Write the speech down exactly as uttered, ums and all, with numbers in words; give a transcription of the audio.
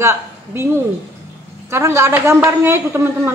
Agak bingung karena nggak ada gambarnya itu teman-teman.